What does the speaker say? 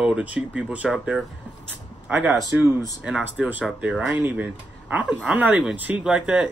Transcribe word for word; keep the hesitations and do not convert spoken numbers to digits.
Oh, the cheap people shop there. I got shoes and I still shop there. I ain't even, I'm, I'm not even cheap like that.